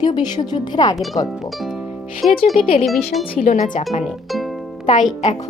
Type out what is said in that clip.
বিশ্বযুদ্ধের আগের গল্প। সে যুগে টেলিভিশন ছিল না জাপানে, তাই এখন।